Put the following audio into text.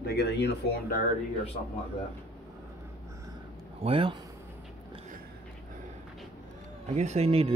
They get a uniform dirty or something like that. Well, I guess they need to.